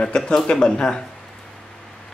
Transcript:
Kích thước cái bình ha.